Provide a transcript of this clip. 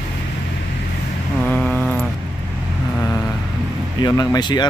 Yun ang may CR.